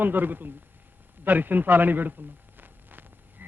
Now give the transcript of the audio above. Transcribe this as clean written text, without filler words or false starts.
జరుగుతుంది. దర్శించాలని వేడుతున్నాం.